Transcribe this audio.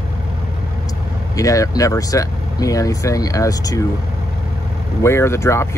He never sent me anything as to where the drop